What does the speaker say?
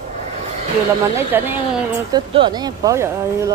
Dù là mình ấy cho nên tôi nên bảo giờ.